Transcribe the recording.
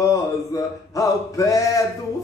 Rosa ao pé do